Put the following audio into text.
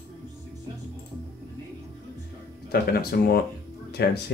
Typing up some more tabs.